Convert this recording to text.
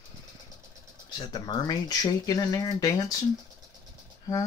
Is that the mermaid shaking in there and dancing? Huh?